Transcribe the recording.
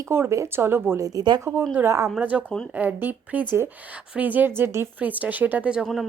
করবে চলো বলে দিই। দেখো বন্ধুরা, আমরা যখন ডিপ ফ্রিজের যে ডিপ ফ্রিজটা সেটাতে যখন